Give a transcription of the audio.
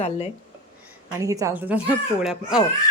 चाललंय आणि हे चालतं चालतं पोळ्या पण.